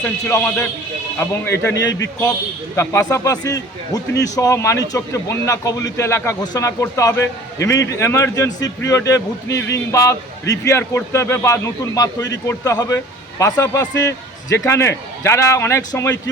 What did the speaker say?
ছিল আমাদের এবং এটা নিয়েই বিক্ষোভ। তার পাশাপাশি ভূতনি সহ মানিকচককে বন্যা কবলিত এলাকা ঘোষণা করতে হবে। এমার্জেন্সি পিরিয়ডে ভূতনি রিং বাঁধ রিপেয়ার করতে হবে বা নতুন বাঁধ তৈরি করতে হবে। পাশাপাশি যেখানে যারা অনেক সময় কি